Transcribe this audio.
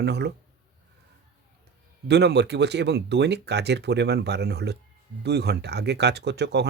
হলো। 2 নম্বর কী বলছে, এবং দৈনিক কাজের পরিমাণ বাড়ানো হলো 2 ঘন্টা। আগে কাজ করছো ক?